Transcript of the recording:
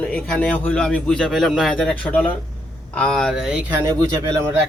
এখানে হইলো আমি বুঝে পেলাম $9,100, আর এইখানে বুঝে পেলাম।